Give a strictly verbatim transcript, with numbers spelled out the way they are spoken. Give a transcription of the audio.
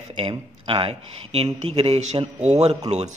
M I integration over close.